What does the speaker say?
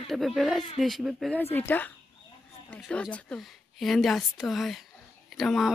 একটা পেঁপে গাছ, দেশি পেঁপে গাছ, এটা দেখতে পাচ্ছ তো? এখান দিয়ে আসতে হয়। এটা মা।